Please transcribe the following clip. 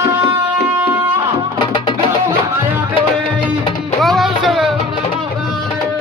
Waaw waaw Sele.